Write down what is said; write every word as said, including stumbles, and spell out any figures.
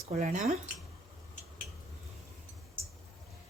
ಕೊಳ್ಳೋಣ.